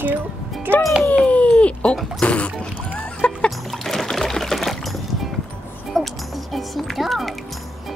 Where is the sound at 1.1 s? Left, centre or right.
Left.